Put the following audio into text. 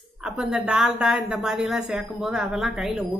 அப்போ இந்த டால்டா இந்த மாதிரிலாம் சேர்க்கும்போது அதெல்லாம் கையில்.